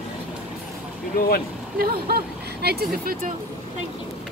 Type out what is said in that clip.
You don't want? No, I took a photo. Thank you.